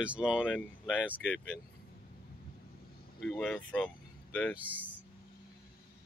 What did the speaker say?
Lawn and landscaping. We went from this.